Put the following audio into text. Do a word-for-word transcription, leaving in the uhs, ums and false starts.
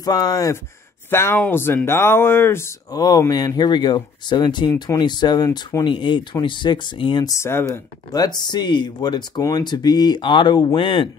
Five thousand dollars. Oh man, here we go. seventeen, twenty-seven, twenty-eight, twenty-six, and seven. Let's see what it's going to be. Auto win.